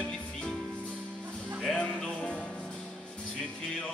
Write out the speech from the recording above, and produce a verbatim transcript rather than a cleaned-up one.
Blir fint ändå, tycker jag.